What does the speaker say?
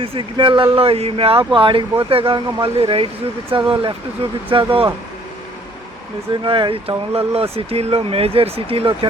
ఈ సిగ్నల్లలో ఈ మ్యాప్ ఆడికి పోతే కనుక మళ్ళీ రైట్ చూపించదో లెఫ్ట్ చూపించదో. నిజంగా ఈ టౌన్లలో, సిటీల్లో, మేజర్ సిటీలో.